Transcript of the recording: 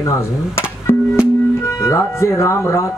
ना सै। राजे राम रात।